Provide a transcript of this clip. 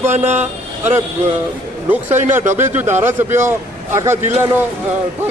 અરે લોકશાહીના ઢબે જો ધારાસભ્ય આખા જિલ્લાનો.